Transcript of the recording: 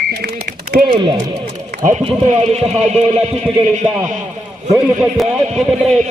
ಗೋಲ್, ಅದ್ಭುತವಾದಂತಹ ಗೋಲ್ ಅತಿಥಿಗಳಿಂದ. ಗೋಲು ಪಟ್ಟಿ ಅದ್ಭುತ ಪ್ರಯತ್ನ.